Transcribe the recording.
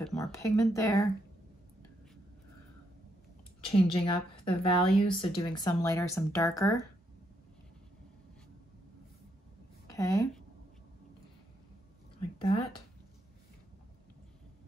Bit more pigment there. Changing up the values, so doing some lighter, some darker. Okay, like that.